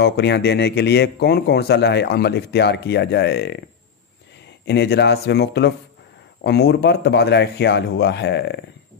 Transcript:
नौकरियां देने के लिए कौन कौन सा लाहे अमल इख्तियार किया जाए। इन इजलास में मुख्तलिफ अमूर पर तबादला ख़याल हुआ है।